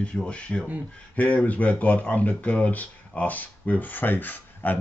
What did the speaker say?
Is your shield. Here is where God undergirds us with faith and